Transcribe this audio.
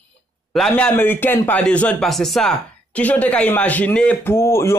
Lame amerikèn pa dezòd pase sa. Kijan w te ka imajine pou yon.